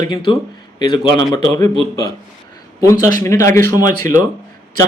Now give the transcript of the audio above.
কিন্তু এই যে গ নাম্বারটা হবে বুধবার। 50 মিনিট আগে সময় ছিল।